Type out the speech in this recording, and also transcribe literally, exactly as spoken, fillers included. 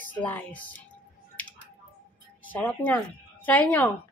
Slice. Sarap niya. Try nyo.